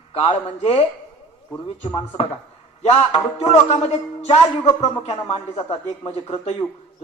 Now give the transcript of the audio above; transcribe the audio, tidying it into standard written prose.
काळ म्हणजे पूर्वीची माणसं बघा, या मृत्यू लोकामध्ये चार युग प्रामुख्यानं मानले जातात. एक म्हणजे कृतयुग.